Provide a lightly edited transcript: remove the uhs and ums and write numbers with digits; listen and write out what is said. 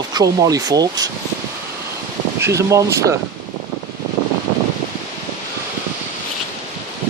Chromoly forks. She's a monster.